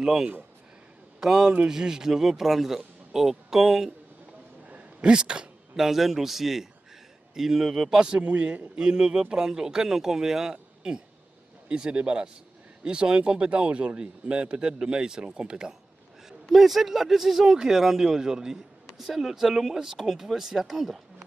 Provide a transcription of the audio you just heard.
Longue. Quand le juge ne veut prendre aucun risque dans un dossier, il ne veut pas se mouiller, il ne veut prendre aucun inconvénient, il se débarrasse. Ils sont incompétents aujourd'hui, mais peut-être demain ils seront compétents. Mais c'est la décision qui est rendue aujourd'hui. C'est le moins qu'on pouvait s'y attendre.